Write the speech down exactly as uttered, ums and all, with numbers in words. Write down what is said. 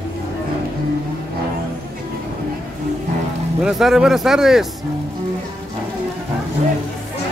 Buenas tardes, buenas tardes.